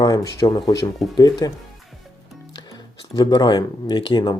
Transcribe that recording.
Що ми хочемо купити. Вибираємо, який нам.